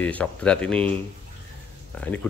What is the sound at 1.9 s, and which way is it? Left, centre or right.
Speech, centre.